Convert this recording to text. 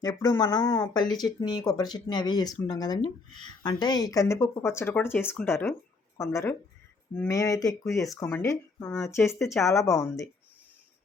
ఎప్పుడు మనం పల్లి చట్నీ, కొబ్బరి చట్నీ అవి చేసుకుంటాం కదండి. అంటే ఈ కందిపప్పు పచ్చడి కూడా చేసుకుంటారు కొందరు. మేమైతే ఎక్కువ చేసుకోమండి. చేస్తే చాలా బాగుంది.